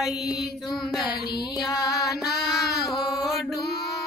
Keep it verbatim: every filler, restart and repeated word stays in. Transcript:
चुंदड़िया ना ओढ़ूं।